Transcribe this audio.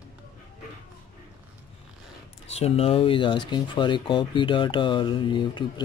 So now is asking for a copy data, or you have to press.